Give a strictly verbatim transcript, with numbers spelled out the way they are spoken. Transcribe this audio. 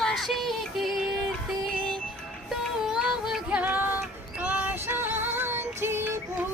अशी कीर्ती, तू अवघ्या आशांची.